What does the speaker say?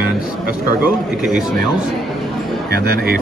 And escargot, aka snails, and then a